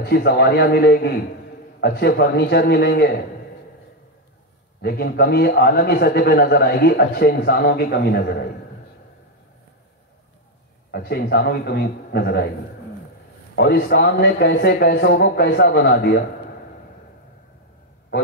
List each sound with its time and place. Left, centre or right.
0.0 s a man's voice: left
4.8 s a man's voice: left
10.9 s a man's voice: left
13.6 s a man's voice: left